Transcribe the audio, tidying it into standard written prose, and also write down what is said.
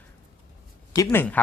Gift 1ครับ